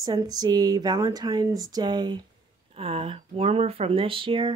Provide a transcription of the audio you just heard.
Scentsy Valentine's Day warmer from this year.